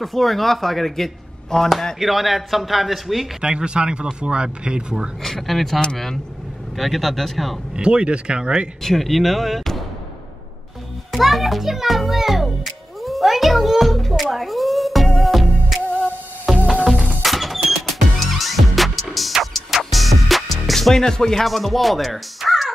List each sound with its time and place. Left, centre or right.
0.0 s speech: centre
1.5 s speech: centre
2.0 s a man's voice: centre
3.4 s speech: right
5.2 s a man's voice: centre
6.8 s a man's voice: centre
7.7 s speech: right
8.8 s speech: centre
11.1 s a child's voice: centre
13.0 s cat: centre
14.3 s music: centre
20.9 s speech: centre
21.5 s speech: centre